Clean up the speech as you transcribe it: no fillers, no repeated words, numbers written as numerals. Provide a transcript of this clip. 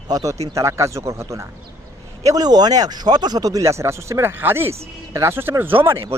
হয়তো 3 তালাক কার্যকর হতো না। এগুলি অনেক শত শত দলিল আছে রাসূল হাদিস, রাসূল জমানে।